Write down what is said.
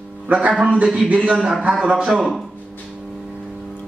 र काठमाडौँदेखि वीरगञ्ज अर्थात् रक्सौल।